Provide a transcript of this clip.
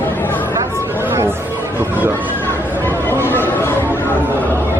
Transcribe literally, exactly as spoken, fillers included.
Of, çok güzel.